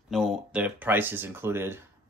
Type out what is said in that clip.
No, the price is included.